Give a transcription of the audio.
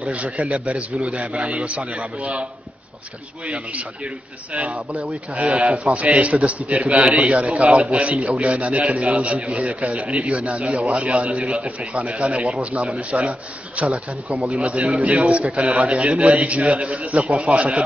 ڕێژەکە لە بەرزبوونەوەدایە بەرامبەر بە ساڵی ڕابردوو. بڵێ ئەوەی کە هەیە کۆنفرانسەکە ئێستا دەستی پێکردووە، بڕیارێکە ڕاو بۆچوونی ئەو لایەنانەی کە لێرە وجودی هەیە کە یۆنانییە و هەروەها نوێنەری قونسوڵخانەکانە و ڕۆژنامەنووسانە، چالاکانی کۆمەڵی مەدەنی و نوێنەری دەزگاکانی ڕاگەیاندن وەربگیرێ لە کۆنفرانسەکە.